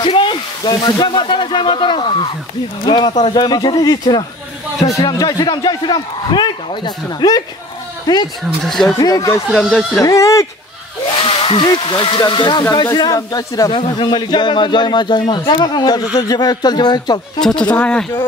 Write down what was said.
জয় মা তারা, জয় মা তারা, জয় মা তারা, জয় মা। যেতে দিচ্ছে না। জয় শ্রীরাম, জয় শ্রীরাম, জয় শ্রীরাম। রিক রিক রিক। জয় শ্রীরাম, জয় শ্রীরাম, জয় শ্রীরাম। রিক। জয় শ্রীরাম, জয় শ্রীরাম, জয় শ্রীরাম, জয় শ্রীরাম। জয় বজরংবলী, জয় মা, জয় মা, জয় মা। চল চল, যে ভাই চল, যে ভাই চল। চল চল, আয় আয়।